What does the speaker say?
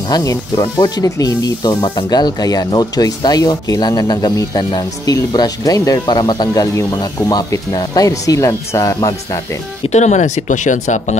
Hangin. Pero unfortunately, hindi ito matanggal kaya no choice tayo. Kailangan ng gamitan ng steel brush grinder para matanggal yung mga kumapit na tire sealant sa mags natin. Ito naman ang sitwasyon sa